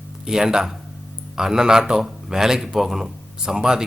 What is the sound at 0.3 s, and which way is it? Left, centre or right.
Speech, centre.